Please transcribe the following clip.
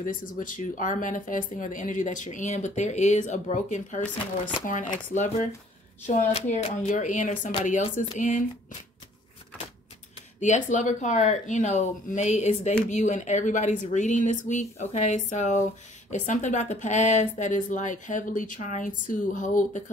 This is what you are manifesting or the energy that you're in, but there is a broken person or a scorned ex-lover showing up here on your end or somebody else's end. The ex-lover card, you know, made its debut in everybody's reading this week, okay? So it's something about the past that is like heavily trying to hold the